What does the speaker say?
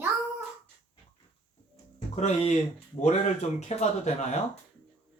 그럼 이 모래를 좀 캐가도 되나요?